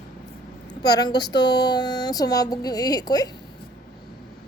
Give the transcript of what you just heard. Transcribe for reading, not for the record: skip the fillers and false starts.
Parang gustong sumabog yung ihi ko eh.